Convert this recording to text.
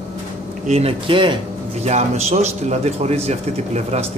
Είναι και διάμεσος, δηλαδή χωρίζει αυτή την πλευρά στη